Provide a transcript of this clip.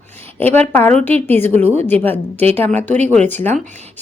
এবার পাউরুটির পিসগুলো যেটা আমরা তৈরি করেছিলাম।